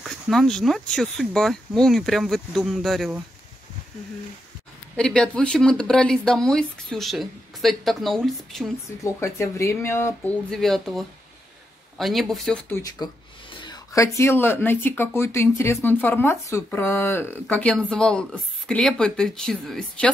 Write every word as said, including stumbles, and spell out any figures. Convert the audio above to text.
Надо же, ну это что, судьба. Молнию прям в этот дом ударила. Угу. Ребят, в общем, мы добрались домой с Ксюшей. Кстати, так на улице почему-то светло, хотя время полдевятого. А небо все в тучках. Хотела найти какую-то интересную информацию про, как я называла, склеп. Это сейчас.